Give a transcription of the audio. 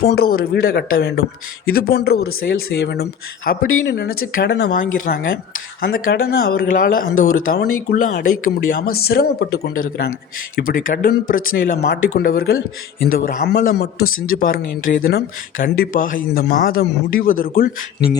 போன்ற ஒரு வீடை கட்ட வேண்டும், இது போன்ற ஒரு செயல் செய்ய வேண்டும் அப்படின்னு நினச்சி கடனை வாங்கிடுறாங்க. அந்த கடனை அவர்களால் அந்த ஒரு தவணைக்குள்ளே அடைக்க முடியாமல் சிரமப்பட்டு கொண்டு இருக்கிறாங்க. இப்படி கடன் பிரச்சனையில் மாட்டிக்கொண்டவர்கள் இந்த ஒரு அமலை மட்டும் செஞ்சு பாருங்கள். இன்றைய தினம் கண்டிப்பாக இந்த மாதம் முடிவதற்குள் நீங்கள்.